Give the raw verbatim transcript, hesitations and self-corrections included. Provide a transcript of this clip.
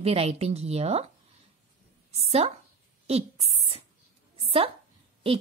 Be writing here S X S.